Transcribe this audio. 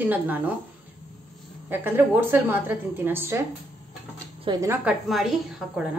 ತಿನ್ನೋದು ನಾನು, ಯಾಕಂದರೆ ಓಟ್ಸಲ್ಲಿ ಮಾತ್ರ ತಿಂತೀನಿ ಅಷ್ಟೇ. ಸೊ ಇದನ್ನು ಕಟ್ ಮಾಡಿ ಹಾಕ್ಕೊಳ್ಳೋಣ.